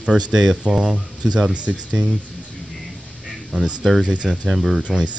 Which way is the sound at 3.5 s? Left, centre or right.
Right.